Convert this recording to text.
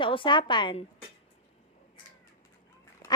Sa usapan.